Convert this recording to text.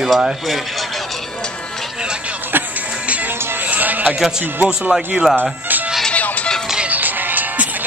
Eli. Wait. I got you roasted like Eli.